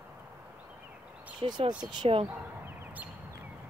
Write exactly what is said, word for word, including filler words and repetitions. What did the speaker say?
She just wants to chill.